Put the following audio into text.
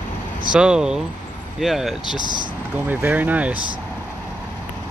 So yeah, it's just gonna be very nice.